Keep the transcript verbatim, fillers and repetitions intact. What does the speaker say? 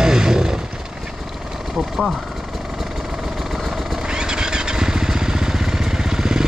Opa.